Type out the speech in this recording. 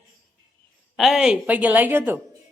એ પગે લાગ્યો તું?